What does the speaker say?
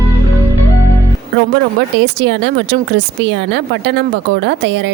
ரொம்ப ரொம்ப டேஸ்டியான மற்றும் கிறிஸ்பியான பட்டணம் பக்கோடா தயாராகிடுச்சு.